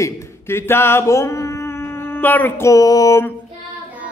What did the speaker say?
كتاب مرقوم.